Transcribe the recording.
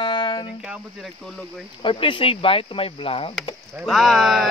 Kaning kamot sila nagtulog oy. Or please say bye to my vlog. Bye.